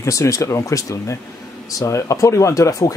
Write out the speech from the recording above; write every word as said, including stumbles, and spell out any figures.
Considering it's got the wrong crystal in there. So I probably won't do that full